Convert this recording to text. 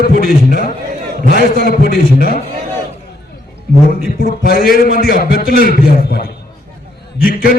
పోటీ చేసిండా? రాజస్థాన్లో పోటీ చేసిండా? ఇప్పుడు 17 మంది అభ్యర్థులు టీఆర్ఎస్ పార్టీ. ఇక్కడ.